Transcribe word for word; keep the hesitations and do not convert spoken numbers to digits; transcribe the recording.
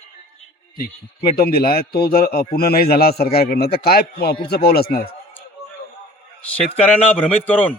ठीक. अल्टिमेटम दिला आहे, तो जर अ, पूर्ण नाही झाला सरकारकडनं तर काय प- पुढचं पाऊल असणार? शेतकऱ्यांना भ्रमित करून.